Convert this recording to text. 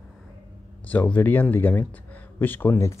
The ovarian ligament, which connects.